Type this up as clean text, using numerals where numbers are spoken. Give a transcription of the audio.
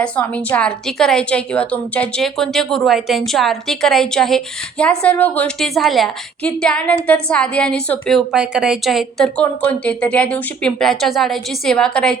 स्वामींची आरती करायची आहे किंवा तुमच्या जे कोणते गुरु आहेत त्यांची आरती करायची आहे. ह्या सर्व गोष्टी झाल्या की त्यानंतर साधे आणि सोपे उपाय करायचे आहेत. तर कोणकोणते? तर या दिवशी पिंपळाच्या झाडाची सेवा करायची.